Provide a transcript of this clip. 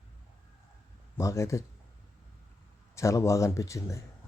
మాకైతే చాలా బాగా అనిపించింది.